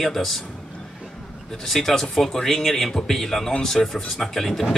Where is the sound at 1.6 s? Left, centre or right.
Centre.